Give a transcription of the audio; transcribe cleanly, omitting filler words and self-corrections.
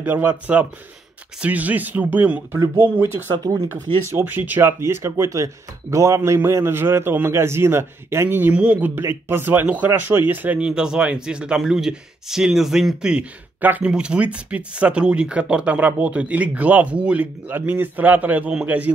WhatsApp. Свяжись с любым, по-любому у этих сотрудников есть общий чат, есть какой-то главный менеджер этого магазина, и они не могут, блядь, позвонить. Ну хорошо, если они не дозвонятся, если там люди сильно заняты, как-нибудь выцепить сотрудника, который там работает, или главу, или администратора этого магазина.